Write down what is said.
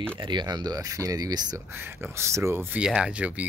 Arrivando a fine di questo nostro viaggio.